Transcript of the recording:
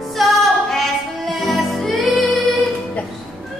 So has blessing.